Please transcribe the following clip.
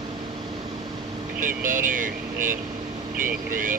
Two Mount Airy, yeah, 203 up.